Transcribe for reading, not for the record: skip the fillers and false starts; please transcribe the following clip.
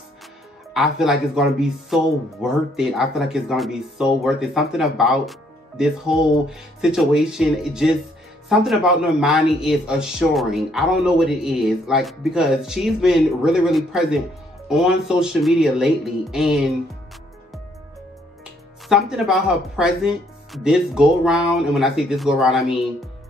I feel like it's gonna be so worth it. I feel like it's gonna be so worth it. Something about this whole situation, just something about Normani is assuring. I don't know what it is, like, because she's been really, really present on social media lately, and something about her presence this go round, and when I say this go round, I mean